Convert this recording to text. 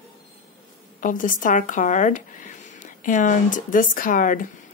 Of the Star card. And this card.